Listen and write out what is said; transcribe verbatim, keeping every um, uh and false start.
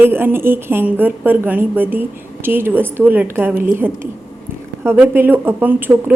અને એક હેંગર પર ઘણી બધી ચીજવસ્તુઓ લટકાવેલી હતી. હવે પેલો અપંગ છોકરો.